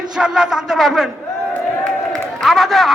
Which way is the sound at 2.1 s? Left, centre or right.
Centre.